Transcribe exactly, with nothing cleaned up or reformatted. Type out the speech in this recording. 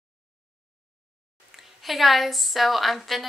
Hey guys, so I'm finished.